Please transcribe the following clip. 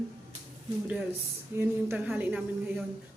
Noodles. Yan yung tanghali namin ngayon.